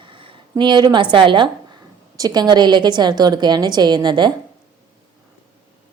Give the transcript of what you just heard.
ഇനി ഒരു മസാല ചിക്കൻ കറിയിലേക്ക് ചേർത്ത് കൊടുക്കുകയാണ് ചെയ്യുന്നത്.